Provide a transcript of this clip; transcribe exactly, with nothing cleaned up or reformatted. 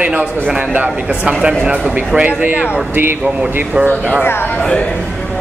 Knows who's gonna end up, because sometimes you know it could be crazy, more deep or more deeper, dark. Yeah.